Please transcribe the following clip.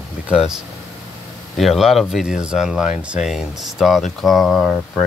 Because there are a lot of videos online saying start the car, press